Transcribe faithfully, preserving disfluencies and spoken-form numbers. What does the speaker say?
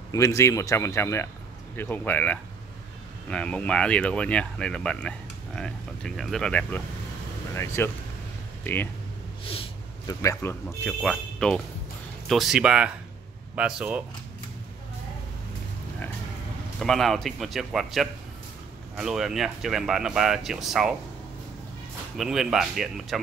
Nguyên zin một trăm phần trăm đấy ạ, chứ không phải là là mông má gì đâu các bác nha. Đây là bẩn này. Đấy, còn tình trạng rất là đẹp luôn. Đây trước tí cực đẹp luôn, một chiếc quạt Tô Toshiba ba số. Đấy. Các bác nào thích một chiếc quạt chất, alo em nhé. Chiếc em bán là ba triệu sáu, vẫn nguyên bản điện một trăm.